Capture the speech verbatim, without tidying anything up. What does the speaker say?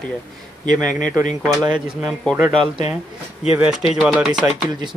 है। ये मैग्नेट और इंक वाला है जिसमें हम पाउडर डालते हैं। ये वेस्टेज वाला रिसाइकिल जिसमें।